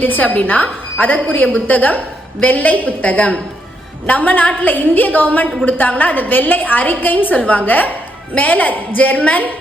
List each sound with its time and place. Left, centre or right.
0.0 s a woman's voice: left